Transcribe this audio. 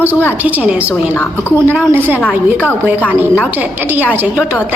အစိုးရဖြစ်ချင်တယ်ဆိုရင်တော့အခု2025ရွေးကောက်ပွဲကနေနောက်ထပ်တတိယအကြိမ်လွှတ်တော်။